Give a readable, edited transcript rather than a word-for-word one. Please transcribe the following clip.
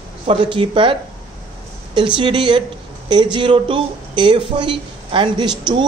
For the keypad, LCD at A0 to A5, and these two